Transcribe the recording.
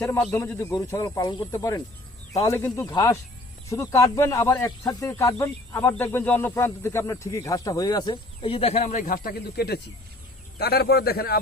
এর মাধ্যমে যদি গরু ছাগল পালন করতে পারেন তাহলে কিন্তু ঘাস শুধু কাটবেন, আবার এক সাইড থেকে কাটবেন, আবার দেখবেন যে অন্য প্রান্ত থেকে আপনার ঠিকই ঘাসটা হয়ে গেছে। এই যে দেখেন আমরা এই ঘাসটা কিন্তু কেটেছি, কাটার পরে দেখেন।